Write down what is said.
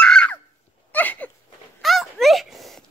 Help me!